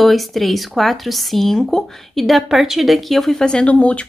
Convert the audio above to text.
2, 3, 4, 5, e da partir daqui eu fui fazendo múltiplo.